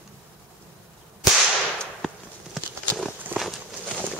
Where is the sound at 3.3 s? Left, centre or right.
Right.